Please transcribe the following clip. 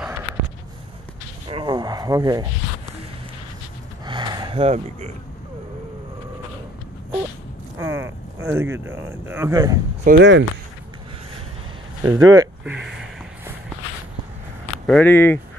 Oh, okay. That'd be good. That's good down like that. Okay, so then, let's do it. Ready?